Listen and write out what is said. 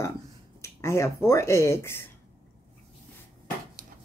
I have 4 eggs.